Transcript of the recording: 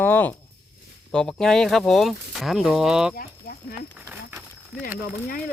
อง ดอกบักใหญ่ครับผมสามดอก ยักษ์ ฮะ ไม่อย่างดอกบางไง.